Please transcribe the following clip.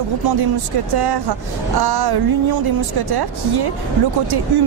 Le groupement des mousquetaires à l'Union des mousquetaires, qui est le côté humain.